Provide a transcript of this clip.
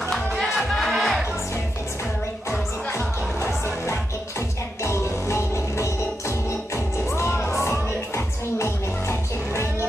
Code it, jump, unlock it, surf it, scroll it, pose it, click it, cross it, crack it, switch, update it, name it, read it, tune it, print it, scan it, send it, fax, rename it, touch it, bring it.